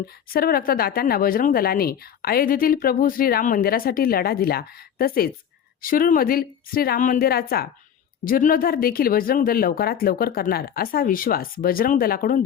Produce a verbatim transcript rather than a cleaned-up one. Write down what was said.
सर्व रक्तदात्यांना बजरंग दलाने अयोध्येतील प्रभू श्रीराम मंदिरासाठी लढा दिला. तसेच शिरूरमधील श्रीराम मंदिराचा जीर्णोद्धार देखील बजरंग दल लवकरात लवकर करणार असा विश्वास बजरंग दलाकडून.